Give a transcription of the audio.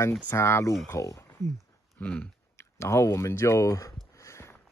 三岔路口，然后我们就。